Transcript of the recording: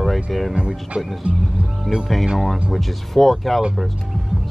Right there, and then we just putting this new paint on, which is 4 calipers.